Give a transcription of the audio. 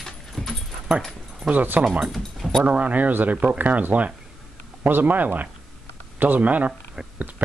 Hey, where's that son of mine? Word around here is that he broke Karen's lamp. Was it my lamp? Doesn't matter. It's